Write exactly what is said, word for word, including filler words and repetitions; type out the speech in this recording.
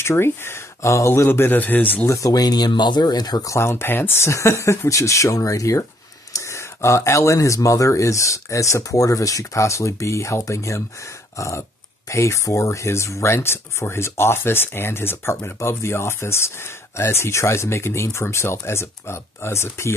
History. Uh, a little bit of his Lithuanian mother and her clown pants, which is shown right here. Uh, Ellen, his mother, is as supportive as she could possibly be, helping him uh, pay for his rent for his office and his apartment above the office as he tries to make a name for himself as a, uh, as a P.